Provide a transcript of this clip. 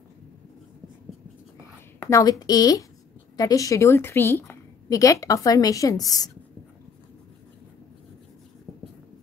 Now with A, that is Schedule 3, we get affirmations.